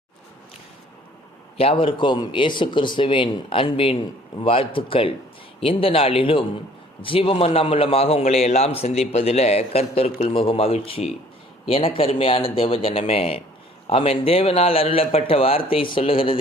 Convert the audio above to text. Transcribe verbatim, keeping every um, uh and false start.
யாவருக்கும் இயேசு கிறிஸ்துவின் அன்பின் வாழ்த்துக்கள். இந்த நாளிலும் ஜீவமன்னா மூலமாக உங்களை எல்லாம் சந்திப்பதில் கர்த்தருக்குள் மிகவும் மகிழ்ச்சி. எனக்கு அருமையான தேவஜனமே, ஆமென். தேவனால் அருளப்பட்ட வார்த்தை சொல்லுகிறது.